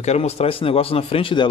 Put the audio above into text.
Eu quero mostrar esse negócio na frente dela.